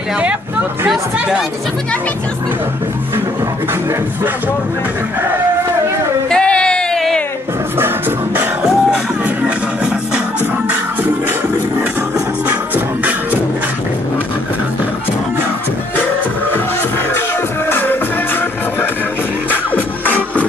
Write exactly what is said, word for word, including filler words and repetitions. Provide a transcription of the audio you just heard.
Вот без тебя.